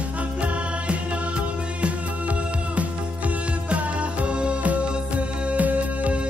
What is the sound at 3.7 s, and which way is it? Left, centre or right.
Music, right.